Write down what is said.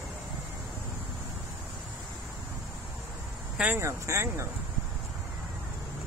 Hanger, hanger.